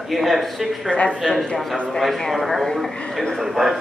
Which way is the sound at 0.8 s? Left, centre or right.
Left.